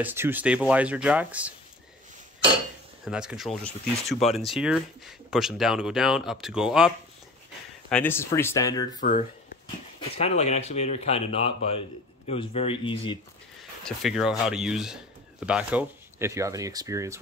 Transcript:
Has two stabilizer jacks, and that's controlled just with these two buttons here. Push them down to go down, up to go up. And this is pretty standard for, it's kind of like an excavator, kind of not, but it was very easy to figure out how to use the backhoe if you have any experience.